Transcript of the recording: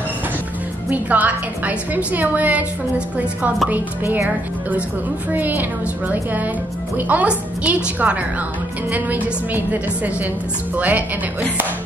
We got an ice cream sandwich from this place called Baked Bear. It was gluten-free and it was really good. We almost each got our own, and then we just made the decision to split, and it was